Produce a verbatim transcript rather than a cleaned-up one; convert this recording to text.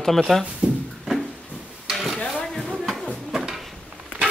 Μετά.